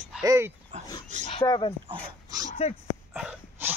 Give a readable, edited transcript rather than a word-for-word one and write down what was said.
8, 7, 6.